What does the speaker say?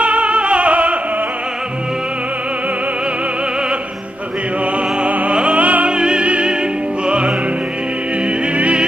Vieni, bellina.